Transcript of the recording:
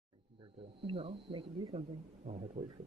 Compared to No, make it do something. Oh, I have to wait for.